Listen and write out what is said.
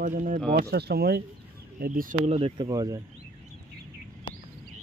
বর্ষার সময় এই দৃশ্যগুলো দেখতে পাওয়া যায়।